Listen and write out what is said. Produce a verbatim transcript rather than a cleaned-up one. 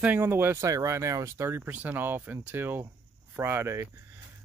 Thing on the website right now is thirty percent off until Friday.